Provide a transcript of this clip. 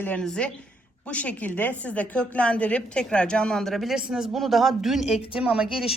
Bu şekilde siz de köklendirip tekrar canlandırabilirsiniz. Bunu daha dün ektim ama geliş.